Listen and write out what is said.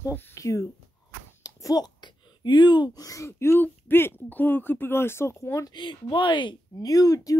Fuck you. Fuck you. You bit creepy guy suck one. Why you do?